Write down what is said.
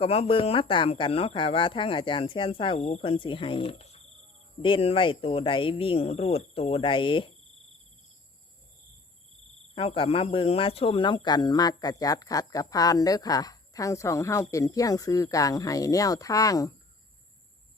ก็มาเบิงมาตามกันเนาะค่ะ ว่าทางอาจารย์เซียนซาอูเพิ่นสิให้ เด่นไว้ตัวใดวิ่งรูดตัวใด เฮากับมาเบิงมาชมน้ำกันมักกะจัดขัดกะพานเด้อค่ะ ทางช่องเฮาเป็นเพียงสื่อกลางให้แนวทาง